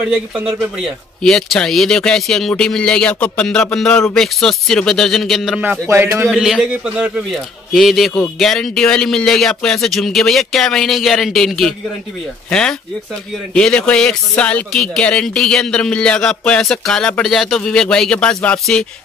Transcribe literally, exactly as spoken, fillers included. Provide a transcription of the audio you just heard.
पड़ जाएगी पंद्रह रुपए भैया। ये अच्छा, ये देखो ऐसी अंगूठी मिल जाएगी आपको पंद्रह पंद्रह रुपए, एक सौ अस्सी रुपए दर्जन के अंदर में आपको आइटम मिल जाएगी पंद्रह रुपए भैया। ये देखो गारंटी वाली मिल जाएगी आपको ऐसे झुमके भैया। क्या महीने की गारंटी इनकी? गारंटी भैया है एक साल की गारंटी। ये देखो एक साल की गारंटी के अंदर मिल जाएगा आपको। ऐसा काला पड़ जाए तो विवेक भाई के पास वापसी।